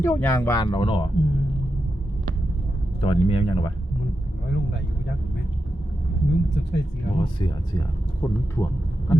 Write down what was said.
เจ้าย่างบ้านเราเนาะ จอดนี่แม่นยังหรอวะ มันลอยลงได้อยู่จักแม่ ลืมจะใส่เสื้อ บ่ เสื้อ คนมันท่วม คัน